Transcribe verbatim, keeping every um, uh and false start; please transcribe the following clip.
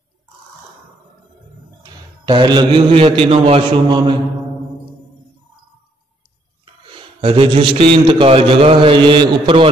Tile लगी हुई है तीनों वाशरूमों में। रजिस्ट्री इंतकाल जगह है ये ऊपर वाले।